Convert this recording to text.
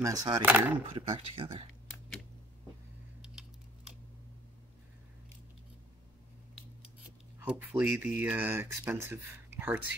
Mess out of here and put it back together. Hopefully the expensive parts